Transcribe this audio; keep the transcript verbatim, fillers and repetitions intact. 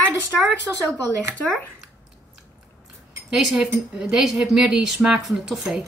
Maar de Starbucks was ook wel licht hoor. Deze heeft, deze heeft meer die smaak van de toffee.